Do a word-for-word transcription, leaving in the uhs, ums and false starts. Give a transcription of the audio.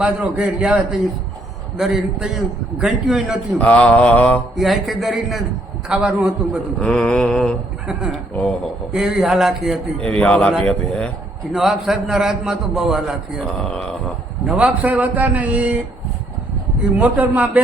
બાજરો ઘેર લાવે તઈ દરીને તઈ ઘંટીયું નથી. હા હા હા એ હાથે દરીને ખાવાનું હતું બધું. હમ ઓહો. એવી હાલાકી હતી. એવી હાલાકી હતી હે. એ નવાબ સાહેબના રાજમાં તો બહુ હાલાકી હતી. હા હા નવાબ સાહેબ હતા ને એ એ મોટરમાં બે.